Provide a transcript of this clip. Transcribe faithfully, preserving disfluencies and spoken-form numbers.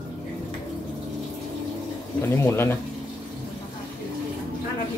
ตอนนี้หมุนแล้วนะ ห้านาที